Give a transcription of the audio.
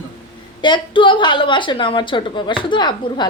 একটুও ভালোবাসে না আমার ছোট বাবা, শুধু আব্বুর ভালো।